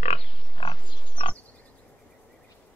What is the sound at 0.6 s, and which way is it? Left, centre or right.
Pig, left.